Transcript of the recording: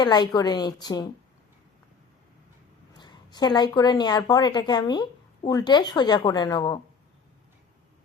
সেলাই করে নিচ্ছি। সেলাই করে নেওয়ার পর এটাকে আমি উল্টে সোজা করে নেব।